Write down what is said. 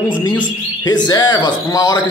Alguns ninhos reservas, para uma hora que